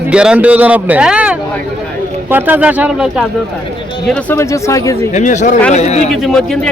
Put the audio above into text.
গ্যারান্টিও দেন আপনি? হ্যাঁ, কথা যা সার ভাই কাজ তা। গেরস্ত বলছে 6 কেজি, আমি তো 2 কেজি মধ্যে।